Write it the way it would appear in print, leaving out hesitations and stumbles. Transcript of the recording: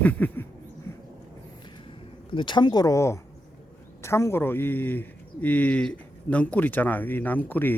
근데 참고로 이 넝쿨 있잖아요. 이 남꿀이.